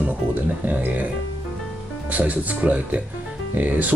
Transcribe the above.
の方でね、最初作られて、